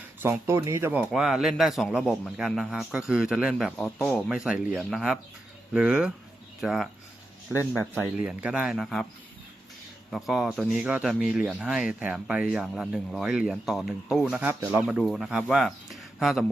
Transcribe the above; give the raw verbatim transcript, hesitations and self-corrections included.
สองตู้นี้จะบอกว่าเล่นได้ สอง ระบบเหมือนกันนะครับ ก็คือจะเล่นแบบ auto ไม่ใส่เหรียญนะครับ หรือจะ เล่นแบบใส่เหรียญก็ได้นะครับ แล้วก็ตัวนี้ก็จะมีเหรียญให้แถมไปอย่างละ ร้อย เหรียญต่อ หนึ่ง ตู้นะครับ เดี๋ยวเรามาดูนะครับว่าถ้าสมม